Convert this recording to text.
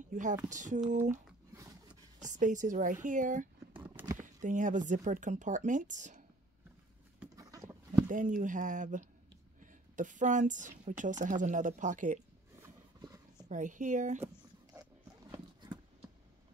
You have two spaces right here. Then you have a zippered compartment. And then you have the front, which also has another pocket right here.